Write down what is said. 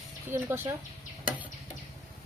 Chicken কষা।